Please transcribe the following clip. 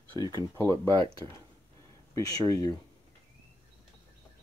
So you can pull it back to be sure you